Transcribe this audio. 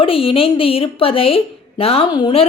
இணைந்து இருப்பதை நாம் உணர.